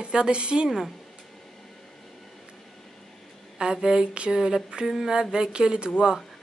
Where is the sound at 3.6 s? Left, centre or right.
Centre.